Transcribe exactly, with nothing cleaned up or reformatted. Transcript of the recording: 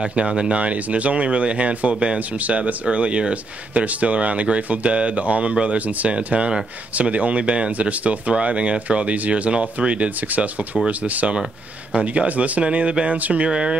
Now in the nineties, and there's only really a handful of bands from Sabbath's early years that are still around. The Grateful Dead, the Allman Brothers, and Santana are some of the only bands that are still thriving after all these years, and all three did successful tours this summer. Uh, do you guys listen to any of the bands from your area?